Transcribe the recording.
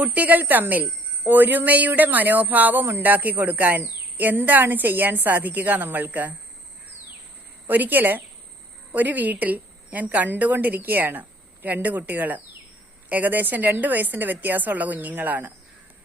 കുട്ടികൾ തമ്മിൽ ഒരുമയുടെ മനോഭാവം ഉണ്ടാക്കി കൊടുക്കാൻ എന്താണ് ചെയ്യാൻ സാധിക്കുക നമ്മൾക്ക്? ഒരിക്കല് ഒരു വീട്ടിൽ ഞാൻ കണ്ടുകൊണ്ടിരിക്കുകയാണ് രണ്ട് കുട്ടികൾ, ഏകദേശം 2 വയസ്സിന്റെ വ്യത്യാസമുള്ള കുഞ്ഞുങ്ങളാണ്.